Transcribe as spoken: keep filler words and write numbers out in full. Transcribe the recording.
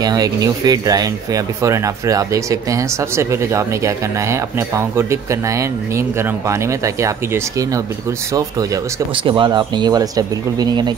एक new feet dry and before and after आप देख सकते हैं। सबसे पहले जो आपने क्या करना है, अपने पाँव को डिप करना है नीम गर्म पानी में, ताकि आपकी जो स्किन है वो बिल्कुल सॉफ्ट हो जाए। उसके उसके बाद आपने ये वाला स्टेप बिल्कुल भी नहीं करना।